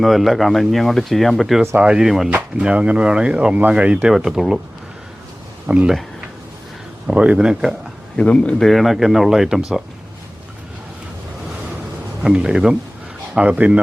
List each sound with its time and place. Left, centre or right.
0.0 s speech: centre
1.7 s speech: centre
2.0 s speech: centre
2.6 s speech: right
4.1 s speech: centre
5.7 s speech: right
7.1 s speech: right
7.3 s speech: centre
8.1 s speech: left
8.5 s speech: centre
12.2 s speech: centre
13.4 s speech: right